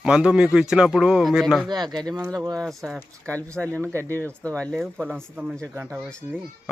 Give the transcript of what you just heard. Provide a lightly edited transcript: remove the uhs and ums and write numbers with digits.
మందు మీకు ఇచ్చినప్పుడు మీరు గడ్డి మందులు కూడా కలిపి చల్లిన గడ్డి వస్తే వాళ్ళే పొలం సుత మంచిగా గంట పోసింది.